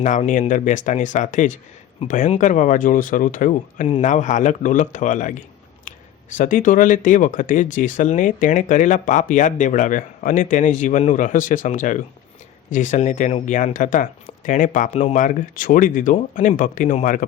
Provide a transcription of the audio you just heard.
નાવની અંદર બેસતાની સાથે જ ભયંકર વાવાઝોડું શરૂ થયું અને નાવ હાલક ડોલક થવા લાગી. સતી તોરલે તે વખતે જેસલને તેણે કરેલા પાપ યાદ દેવડાવ્યા અને તેને જીવનનું રહસ્ય સમજાવ્યું. જેસલને તેનું જ્ઞાન થતાં તેણે પાપનો માર્ગ છોડી દીધો અને ભક્તિનો માર્ગ.